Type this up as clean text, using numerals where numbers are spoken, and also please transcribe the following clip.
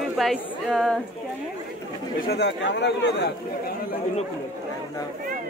22 क्या है?